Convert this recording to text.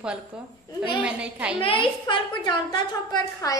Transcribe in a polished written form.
फल को कभी मैं नहीं खाई। मैं इस फल को जानता था पर खाया।